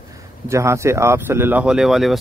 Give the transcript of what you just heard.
जहाँ से आप सल्लल्लाहु अलैहि।